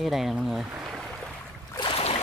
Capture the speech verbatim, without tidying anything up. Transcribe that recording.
Đây nè mọi người.